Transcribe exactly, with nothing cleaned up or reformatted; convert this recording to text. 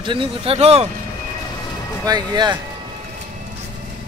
बोथोरनि खोथाथ' उफाय गैया।